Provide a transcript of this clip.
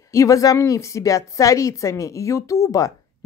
И, возомнив себя царицами Ютуба,